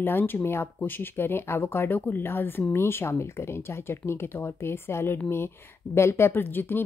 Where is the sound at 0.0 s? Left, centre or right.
Left.